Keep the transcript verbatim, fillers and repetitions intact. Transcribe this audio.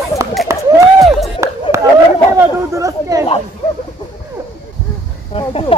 Sabi ko sa'yo, madudulas ka eh.